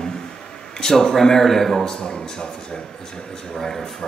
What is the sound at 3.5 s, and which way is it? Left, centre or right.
Speech, centre.